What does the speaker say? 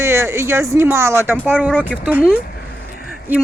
Я знімала там пару років тому. І